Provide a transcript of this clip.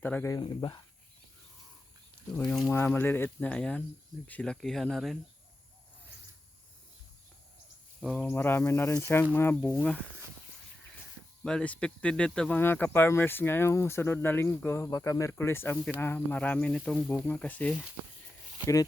Talaga yung iba. So yung mga maliliit na ayan, nagsilakihan na rin. So marami na rin siyang mga bunga. Well, expected dito mga ka-farmers ngayong sunod na linggo, baka Miyerkules ang pinakamarami nitong bunga kasi ganito.